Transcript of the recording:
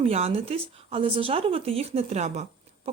Рум'янитись, але зажарювати їх не треба.